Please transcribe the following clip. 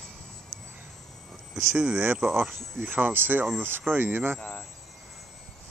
It's in there, but you can't see it on the screen, you know. No.